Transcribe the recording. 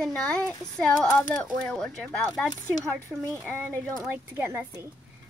The nut so all the oil will drip out. That's too hard for me and I don't like to get messy.